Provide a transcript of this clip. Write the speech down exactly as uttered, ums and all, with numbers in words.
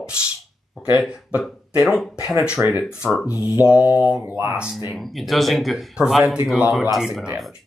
Okay, but they don't penetrate it for long lasting. Mm, it doesn't go, preventing long lasting damage.